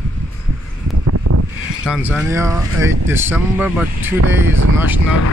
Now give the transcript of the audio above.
Tanzania, 8 December, but today is National